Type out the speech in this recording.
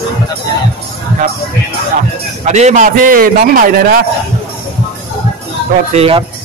ประทับใจ ครับ อ่ะอันนี้มาที่น้องใหม่เลยนะ โทษทีครับ